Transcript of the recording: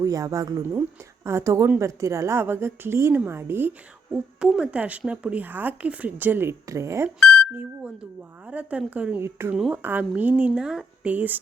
ಯಾವಾಗ್ಲೂ ತೊಗೊಂಡು ಬರ್ತೀರಲ್ಲ, ಆವಾಗ ಕ್ಲೀನ್ ಮಾಡಿ ಉಪ್ಪು ಮತ್ತು ಅರಿಶಿನ ಪುಡಿ ಹಾಕಿ ಫ್ರಿಜ್ಜಲ್ಲಿ ಇಟ್ಟರೆ ನೀವು ಒಂದು ವಾರ ತನಕ ಇಟ್ಟರೂ ಆ ಮೀನಿನ ಟೇಸ್ಟ್.